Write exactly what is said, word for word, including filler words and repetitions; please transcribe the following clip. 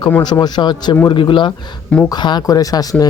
Common সমস্যা হচ্ছে মুরগিগুলা মুখ হা করে শ্বাস নেয়।